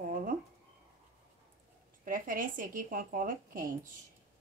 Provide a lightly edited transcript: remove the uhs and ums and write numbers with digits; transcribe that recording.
Cola. De preferência aqui com a cola quente.